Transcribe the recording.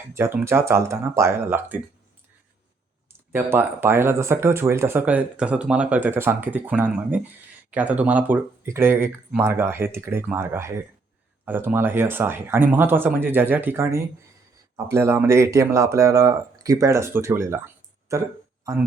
ज्या तुमच्या चालताना पायाला लागतील. त्या पायाला जसं टच होईल तसं तुम्हाला कळतं त्या सांकेतिक खुणांमध्ये की आता तुम्हाला इकडे एक मार्ग आहे, तिकडे एक मार्ग आहे, आता तुम्हाला हे असं आहे. आणि महत्त्वाचं म्हणजे ज्या ज्या ठिकाणी आपल्याला म्हणजे ATMला आपल्याला कीपॅड असतो ठेवलेला, तर.